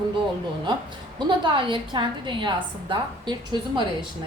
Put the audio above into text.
Olduğunu, buna dair kendi dünyasında bir çözüm arayışına.